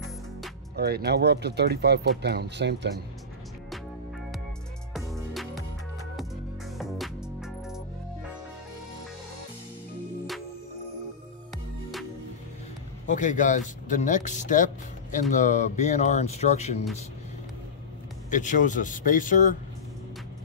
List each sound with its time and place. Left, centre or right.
0.7 s speech: right
4.9 s music: centre
13.0 s speech: left
18.3 s speech: left